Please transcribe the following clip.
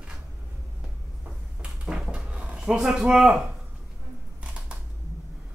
Je pense à toi.